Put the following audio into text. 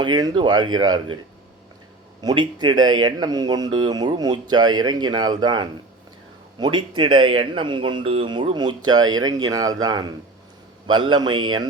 மகிழ்ந்து வாழ்கிறார்கள். முடித்திட எண்ணம் கொண்டு முழு மூச்சாய் இறங்கினால்தான், முடித்திட எண்ணம் கொண்டு முழு மூச்சாய் இறங்கினால்தான் வல்லமை.